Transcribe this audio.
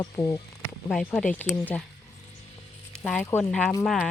ปลูกไว้พอได้กินจ้ะ หลายคนถามมา